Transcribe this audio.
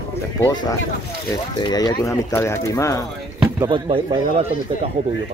Su esposa, y hay algunas amistades aquí más. Voy a grabar con este cajo tuyo.